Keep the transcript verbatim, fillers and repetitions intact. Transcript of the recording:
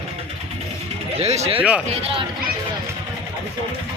యో.